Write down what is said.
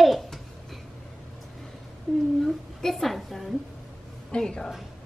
Wait. No, this side's done. There you go.